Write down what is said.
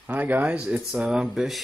Hi guys, it's Bish.